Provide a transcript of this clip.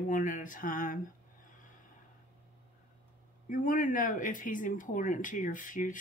One at a time. You want to know if he's important to your future.